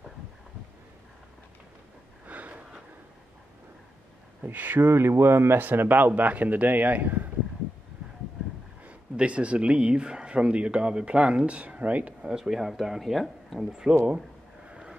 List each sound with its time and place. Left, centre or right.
2.2 s a sound: right
4.4 s speech: right
4.9 s speech: right
5.6 s speech: right
8.8 s speech: right
12.3 s speech: centre